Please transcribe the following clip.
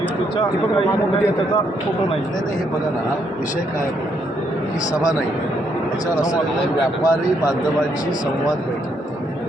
त्याच्या काही मोठ्या नेत्याचा फोटो नाही. नाही, हे बघा ना, विषय काय आहे बघा. ही सभा नाही, याच्यावर असं लिहिलंय, व्यापारी बांधवांशी संवाद बैठक.